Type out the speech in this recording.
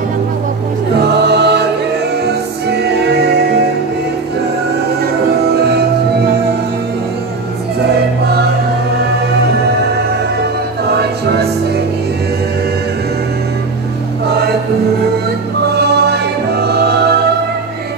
God, you see me through and through. Take my hand, I trust in you. I put my life.